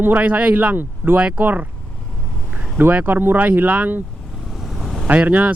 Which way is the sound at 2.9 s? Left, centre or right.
Right.